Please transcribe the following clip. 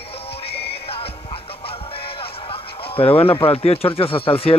Pero bueno, para el tío Chorchos hasta el cielo.